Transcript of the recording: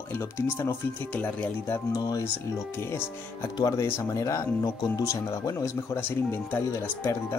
El optimista no finge que la realidad no es lo que es. Actuar de esa manera no conduce a nada bueno. Es mejor hacer inventario de las pérdidas.